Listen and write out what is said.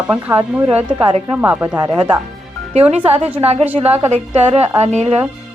પણ ખાતમુહૂર્ત કાર્યક્રમમાં પધાર્યા હતા. તેઓની સાથે જુનાગઢ જિલ્લા કલેક્ટર અનિલ